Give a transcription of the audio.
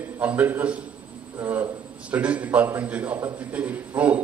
Ambedkar studies department जे आपण तिथे एक प्रो.